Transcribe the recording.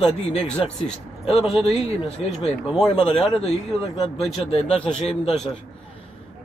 Ta dimë eksaktësisht. Edhe pastaj do ikim, s'kemi ç'bëjmë. Po marrim materiale, do ikim dhe këta të bëjnë çfarë, ndash ta shembin, ndash.